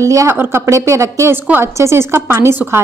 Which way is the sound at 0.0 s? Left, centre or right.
Right.